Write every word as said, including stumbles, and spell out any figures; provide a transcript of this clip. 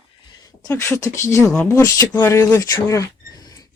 Так що такі діла. Борщик варили вчора.